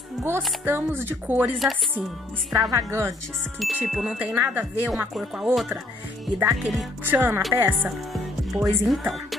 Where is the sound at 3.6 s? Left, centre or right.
Centre.